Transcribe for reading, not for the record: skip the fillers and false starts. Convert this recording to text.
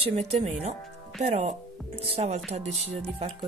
Ci mette meno, però stavolta ho deciso di far così.